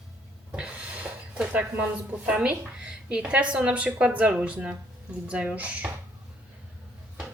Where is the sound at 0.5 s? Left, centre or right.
Centre.